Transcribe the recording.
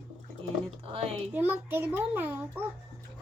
Init oy. Yung magkalbo na ako.